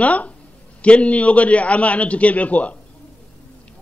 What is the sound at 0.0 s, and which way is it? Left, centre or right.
A man's voice, left.